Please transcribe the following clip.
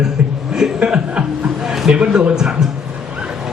เดี๋ยวมันโดนฉัน